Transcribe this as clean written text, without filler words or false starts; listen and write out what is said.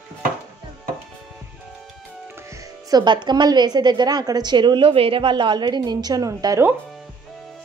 So బతుకమ్మలు వేసే దగ్గర అక్కడ చెరువులో వేరే వాళ్ళు ఆల్రెడీ నించొని ఉంటారు.